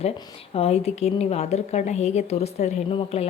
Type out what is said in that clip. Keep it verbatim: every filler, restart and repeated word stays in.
ಇದಕ್ಕೆ ನೀವು ಆಧಾರ್ ಕಾರ್ಡ್ನ ಹೇಗೆ ತೋರಿಸ್ತಾ ಇದ್ರೆ ಹೆಣ್ಣು ಮಕ್ಕಳೆಲ್ಲ.